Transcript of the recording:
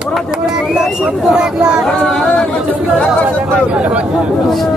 1,70,000।